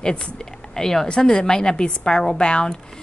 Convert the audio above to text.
It's, you know, something that might not be spiral bound.